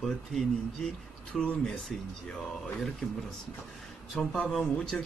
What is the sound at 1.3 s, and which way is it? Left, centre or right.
Speech, centre.